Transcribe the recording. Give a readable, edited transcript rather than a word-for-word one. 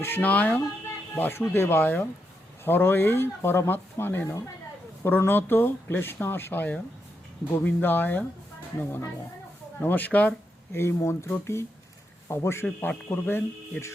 কৃষ্ণায় বাসুদেবায় হরয়ে পরমাত্মানেন প্রণত ক্লেশনাশায় গোবিন্দায় নমো নমঃ। নমস্কার। এই মন্ত্রটি অবশ্যই পাঠ করবেন। এর।